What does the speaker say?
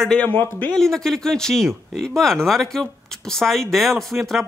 Guardei a moto bem ali naquele cantinho. E, mano, na hora que eu, tipo, saí dela, fui entrar